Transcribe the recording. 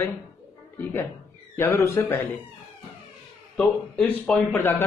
ठीक है, या फिर उससे पहले। तो इस पॉइंट पर जाकर।